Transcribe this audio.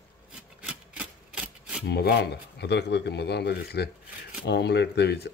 मजा आंदा, अदरक दा ते मजा आंदा जिसलै आमलेट दे बिच।